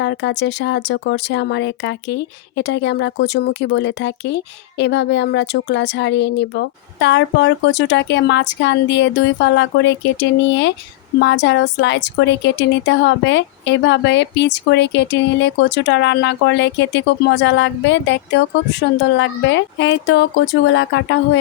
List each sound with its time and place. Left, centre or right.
0.0 s speech: left